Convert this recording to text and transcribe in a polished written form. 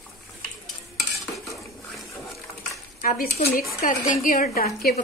अब इसको मिक्स कर देंगे और ढक के।